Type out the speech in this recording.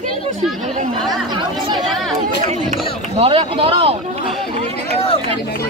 ଧର, ୟାକୁ ଧର।